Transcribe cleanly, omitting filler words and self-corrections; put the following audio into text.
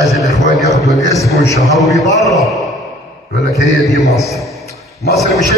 عايز الاخوان ياخدوا الاسم ويشهروا بيه بره، يقول لك هي دي مصر. مصر مش.